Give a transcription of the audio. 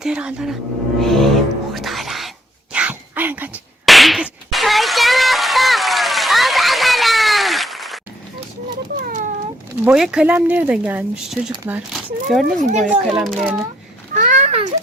Herhalde Aren. Orada Aren. Gel. Aren kaç. Aren kaç. Boya kalemleri de gelmiş çocuklar. Gördünüz mü boya kalemlerini?